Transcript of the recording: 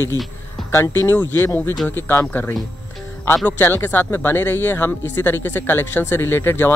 Continue ये movie जो है कि काम कर रही है। आप लोग चैनल के साथ में बने रहिए, हम इसी तरीके से कलेक्शन से रिलेटेड जवान।